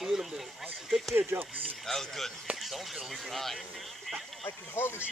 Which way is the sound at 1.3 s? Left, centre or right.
Right.